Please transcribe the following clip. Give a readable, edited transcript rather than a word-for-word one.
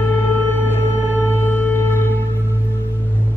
(no speech)